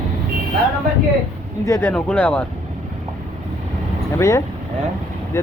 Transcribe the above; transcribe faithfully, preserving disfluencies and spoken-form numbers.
বারো নম্বর কে? যে দেন খুলে আবার। হ্যাঁ ভাইয়া। হ্যাঁ।